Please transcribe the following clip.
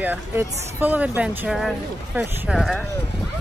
It's full of adventure for sure.